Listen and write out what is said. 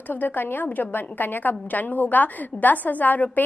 Of the कन्या, जब कन्या का जन्म होगा 10,000 रुपये।